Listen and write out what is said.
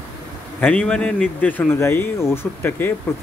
হ্যানিম্যানের নির্দেশ অনুযায়ী ওষুধটাকে প্রতি